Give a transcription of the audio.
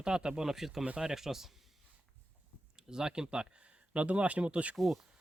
Або напишіть в коментарях щось за ким так. На домашньому точку.